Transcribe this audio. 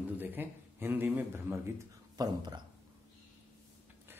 देखें, हिंदी में भ्रमर गीत परंपरा।